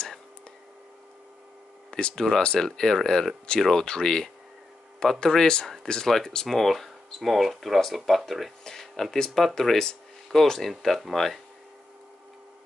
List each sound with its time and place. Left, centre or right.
1.9 s speech: centre
2.6 s speech: centre